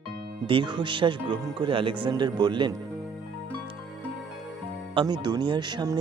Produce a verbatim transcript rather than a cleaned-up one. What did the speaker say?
দীর্ঘশ্বাস গ্রহণ করে আলেকজান্ডার বললেন, আমি দুনিয়ার সামনে।